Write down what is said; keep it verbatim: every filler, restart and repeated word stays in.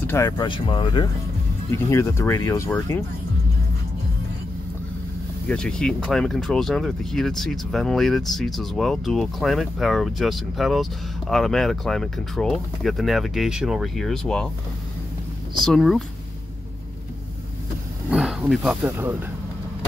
The tire pressure monitor. You can hear that the radio is working. You got your heat and climate controls down there with the heated seats, ventilated seats as well, dual climate, power adjusting pedals, automatic climate control. You got the navigation over here as well. Sunroof. Let me pop that hood.